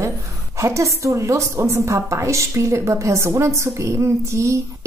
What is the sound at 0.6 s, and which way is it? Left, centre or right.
A woman's voice, right.